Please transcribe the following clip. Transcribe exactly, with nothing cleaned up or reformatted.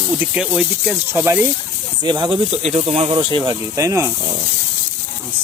ওদিকে ওই দিককে সবারই যে ভাগ হবি, তো এটাও তোমার ঘরও সেই ভাগই, তাই না?